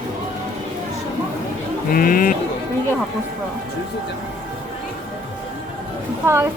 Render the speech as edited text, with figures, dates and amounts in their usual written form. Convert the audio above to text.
이게 갖고 싶어요. 부판하겠습니다.